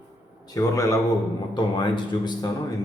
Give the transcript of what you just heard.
చివరిలో ఎలాగో మొత్తం వాయించి చూపిస్తాను.